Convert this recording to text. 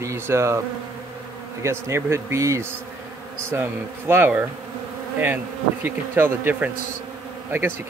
These, I guess, neighborhood bees some flour, and if you can tell the difference, I guess you